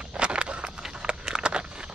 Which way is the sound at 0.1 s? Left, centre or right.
Right.